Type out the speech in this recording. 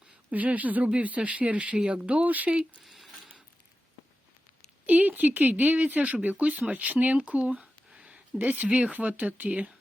Вже ж зробився ширший, як довший. І тільки й дивиться, щоб якусь смачнинку десь вихватити.